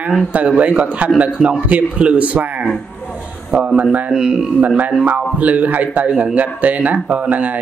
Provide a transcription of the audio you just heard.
ងទៅវិញក៏ស្ថិតនៅក្នុងភាពភ្លឺស្វាង មិនមែនមកភ្លឺហើយទៅងងឹតទេណា ហ្នឹងហើយ។